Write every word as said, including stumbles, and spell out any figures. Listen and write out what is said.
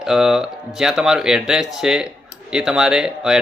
જ્યાં તમારું એડ્રેસ છે એ તમારે.